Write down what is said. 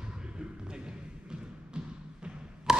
Thank you.